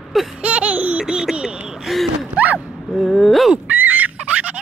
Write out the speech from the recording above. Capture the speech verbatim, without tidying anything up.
Ooh.